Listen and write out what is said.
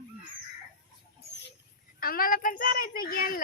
आम्हाला पण चारायचं की यांना.